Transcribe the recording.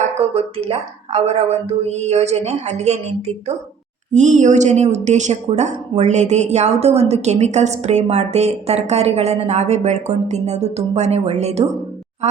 ಯಾಕೋ ಗೊತ್ತಿಲ್ಲ, ಅವರ ಒಂದು ಈ ಯೋಜನೆ ಅಲ್ಲಿಗೆ ನಿಂತಿತ್ತು. ಈ ಯೋಜನೆ ಉದ್ದೇಶ ಕೂಡ ಒಳ್ಳೆಯದೇ. ಯಾವುದೋ ಒಂದು ಕೆಮಿಕಲ್ ಸ್ಪ್ರೇ ಮಾಡದೆ ತರಕಾರಿಗಳನ್ನು ನಾವೇ ಬೆಳ್ಕೊಂಡು ತಿನ್ನೋದು ತುಂಬಾ ಒಳ್ಳೆಯದು.